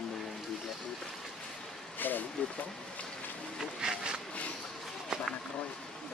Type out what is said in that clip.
មើលវាដូចតែនេះដូចផងដូចមកបានអាក្រោយ។